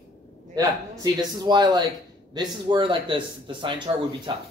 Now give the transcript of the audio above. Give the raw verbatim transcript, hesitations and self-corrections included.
Yeah. See, this is why, like, this is where, like, this the sign chart would be tough.